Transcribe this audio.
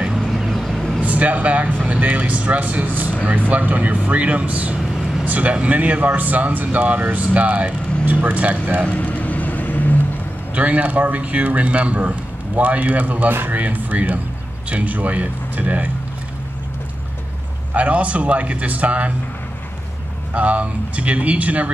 Step back from the daily stresses and reflect on your freedoms so that many of our sons and daughters died to protect that. During that barbecue, remember why you have the luxury and freedom to enjoy it today. I'd also like at this time to give each and every